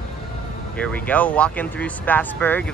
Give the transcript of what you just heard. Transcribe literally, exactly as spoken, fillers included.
Here we go, walking through Spassburg.